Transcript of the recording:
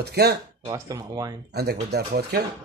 فودكا؟ واستون wine. عندك بالدار فودكا؟